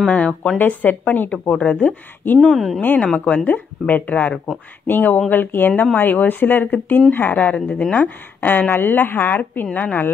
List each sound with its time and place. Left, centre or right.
0.0 s a woman's voice: centre
2.4 s speech: centre
2.8 s a woman's voice: left; by 8.0 s centre
8.0 s a woman's voice: left